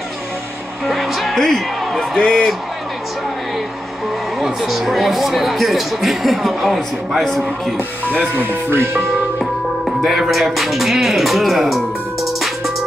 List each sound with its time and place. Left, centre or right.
0.8 s music: centre
4.4 s speech: centre
8.2 s speech: right
8.6 s speech: right
9.4 s music: centre